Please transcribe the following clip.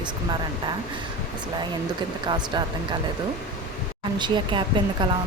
తీసుకున్నారంట. అసలు ఎందుకు ఇంత కాస్ట్ అర్థం కాలేదు. అన్షియా క్యాప్ ఎందుకు అలా?